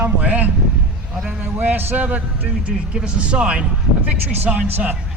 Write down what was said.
Somewhere. I don't know where, sir, but do give us a sign. A victory sign, sir.